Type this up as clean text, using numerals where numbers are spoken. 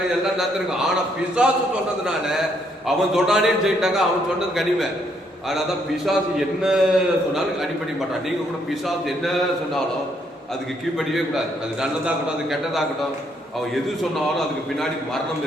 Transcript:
எல்லாம் நடந்திருக்கும். ஆனா பிசாசு சொன்னதுனால அவன் சொன்னானே சொல்லிட்டாங்க, அவன் சொன்னது கனிமை. ஆனா தான் பிசாசு என்ன சொன்னாலும் அடிப்படை மாட்டான். நீங்க கூட பிசாசு என்ன சொன்னாலும் அதுக்கு கீழ்ப்படியவே கூடாது. அது நல்லதாகட்டும், அது கெட்டதாகட்டும், அவன் எது சொன்னாலும் அதுக்கு பின்னாடி மரணம்.